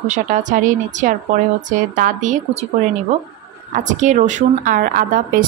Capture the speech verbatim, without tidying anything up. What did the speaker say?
খোসাটা ছাড়িয়ে নিচ্ছি আর পরে হচ্ছে দা দিয়ে কুচি করে নিব। আজকে রসুন আর আদা পেস্ট।